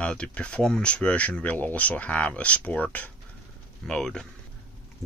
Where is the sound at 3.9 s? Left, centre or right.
Centre.